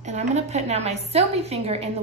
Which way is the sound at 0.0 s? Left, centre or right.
Right.